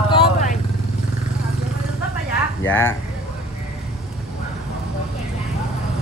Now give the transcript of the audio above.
Dạ.